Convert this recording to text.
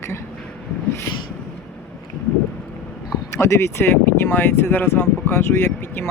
О, дивіться, як піднімається. Зараз вам покажу, як піднімається.